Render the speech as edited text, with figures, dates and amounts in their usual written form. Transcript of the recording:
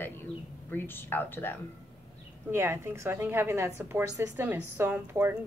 That you reached out to them. Yeah, I think so. I think having that support system is so important.